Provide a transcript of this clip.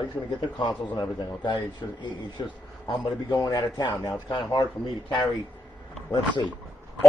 Going to get their consoles and everything, okay? It's just I'm going to be going out of town. Now, it's kind of hard for me to carry, let's see,